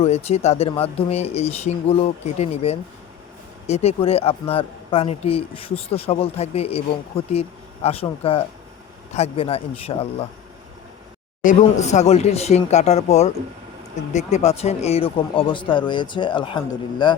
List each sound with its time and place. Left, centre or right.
0.0 s speech: left
11.4 s speech: left